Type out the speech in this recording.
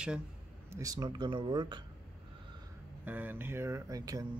It's not gonna work. And here I can